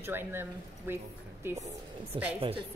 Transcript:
Join them with this space to